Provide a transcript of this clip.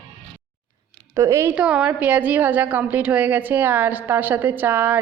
তো এই তো আমার পেঁয়াজি ভাজা কমপ্লিট হয়ে গেছে, আর তার সাথে চা।